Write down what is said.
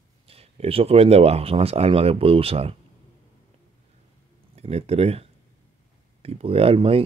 Eso que ven debajo son las armas que puede usar. Tiene tres tipos de armas ahí.